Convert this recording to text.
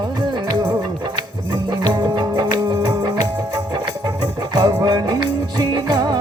నీవు పవళించిన.